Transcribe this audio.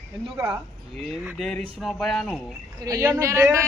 ఎందుకురా? ఏది డేర్ ఇస్తున్నావు భయా నువ్వు? అయ్యా, నువ్వు డేర్.